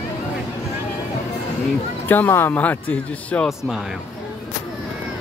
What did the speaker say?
Come on, Monty, just show a smile.